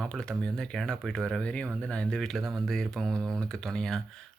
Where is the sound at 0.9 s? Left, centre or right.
Centre.